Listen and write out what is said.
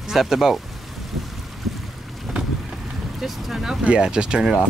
Step the boat. Just turn off. Yeah, just turn it off.